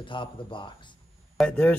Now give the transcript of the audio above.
The top of the box. All right, there's